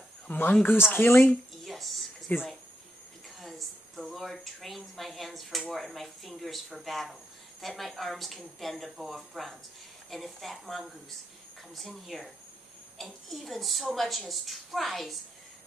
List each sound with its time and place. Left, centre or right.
0.3 s speech: left
0.8 s speech: left
1.6 s a sound: centre
2.3 s speech: left
3.3 s a woman's voice: centre